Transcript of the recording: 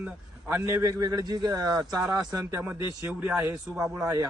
अन्य वेगवेगळे जी चारा असन त्यामध्ये शेवरी आहे, सुबाबुळ आहे.